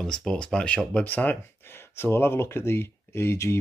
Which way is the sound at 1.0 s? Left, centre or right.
Left.